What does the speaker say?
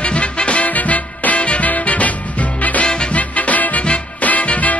(no speech)